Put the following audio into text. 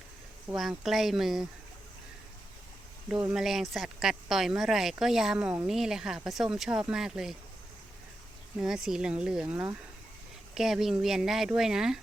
วางใกล้มือ โดนแมลงสัตว์กัดต่อยเมื่อไหร่ก็ยาหมองนี่เลยค่ะป้าส้มชอบมากเลย เนื้อสีเหลืองๆเนาะ แก้วิงเวียนได้ด้วยนะ